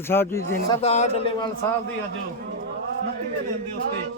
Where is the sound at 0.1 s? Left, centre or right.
Centre.